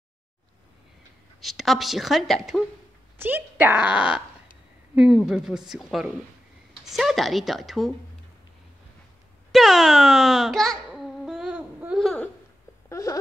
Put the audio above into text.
შტაბში ხარ დათო? ჯიტა. ბებო სიყვარულო. სად არის დათო? და.